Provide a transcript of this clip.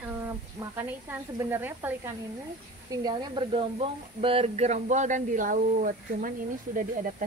Makannya ikan. Sebenarnya pelikan ini tinggalnya bergerombol dan di laut. Cuman ini sudah diadaptasi.